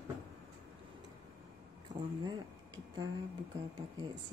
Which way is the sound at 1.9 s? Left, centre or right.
Right.